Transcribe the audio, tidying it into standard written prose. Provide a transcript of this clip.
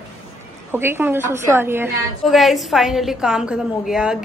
हो गई कि मुझे सुसु आ रही है। तो गाइस फाइनली काम खत्म हो गया।